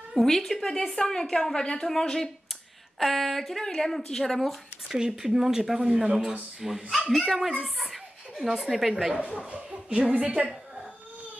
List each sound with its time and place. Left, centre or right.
0.2 s speech: centre
4.8 s speech: centre
7.8 s a sound: centre
9.1 s speech: right